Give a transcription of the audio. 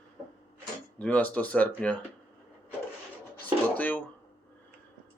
12 серпня сплатив.